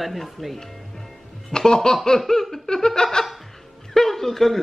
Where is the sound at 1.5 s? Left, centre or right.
Centre.